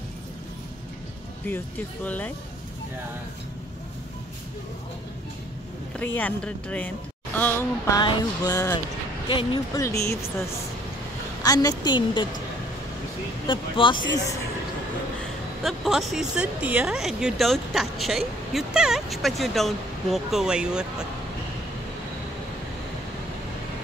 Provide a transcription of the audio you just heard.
Beautiful, eh? Yeah. 300 rand. Oh my word. Can you believe this? Unattended. The boss isn't here and you don't touch, eh? You touch, but you don't walk away with it.